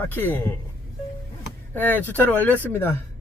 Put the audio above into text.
파킹. 네, 주차를 완료했습니다.